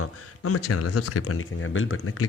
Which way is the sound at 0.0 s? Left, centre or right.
Left.